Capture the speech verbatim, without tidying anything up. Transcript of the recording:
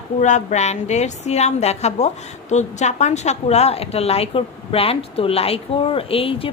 Sakura ব্র্যান্ডের serum দেখাবো। তো জাপান সাকুরা একটা লাইকোর ব্র্যান্ড। তো লাইকোর এই যে।